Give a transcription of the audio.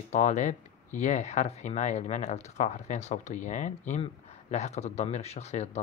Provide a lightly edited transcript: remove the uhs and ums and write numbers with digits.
طالب، ي حرف حماية لمنع التقاء حرفين صوتيين، im لاحقة الضمير الشخصي.